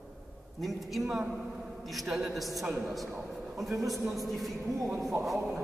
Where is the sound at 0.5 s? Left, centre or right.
Centre.